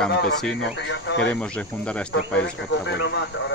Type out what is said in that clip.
Campesino, queremos refundar a este país otra vuelta.